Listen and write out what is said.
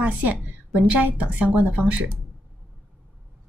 划线、文摘等相关的方式。